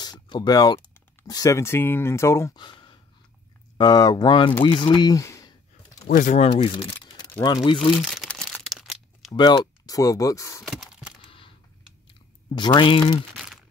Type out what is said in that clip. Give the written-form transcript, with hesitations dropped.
About 17 in total. Ron Weasley. Where's the Ron Weasley? Ron Weasley, about 12 bucks. Drain.